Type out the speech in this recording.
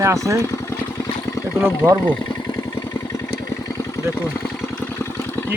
আছে, এগুলো গর্ব। দেখুন কি।